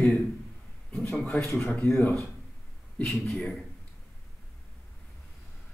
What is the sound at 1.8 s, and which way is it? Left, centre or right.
Speech, left.